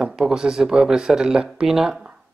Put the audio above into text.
Tampoco sé si se puede apreciar en la espina.